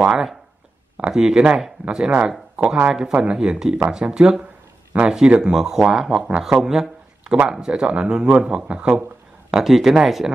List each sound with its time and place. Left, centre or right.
0.0 s speech: centre
6.6 s a sound: centre
7.4 s speech: centre